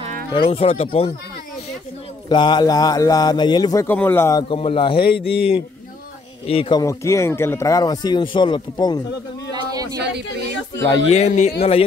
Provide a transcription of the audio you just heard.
Pero un solo topón. La Nayeli fue como la Heidi y como quien, que le tragaron así un solo topón. La Jenny, no, la Jenny.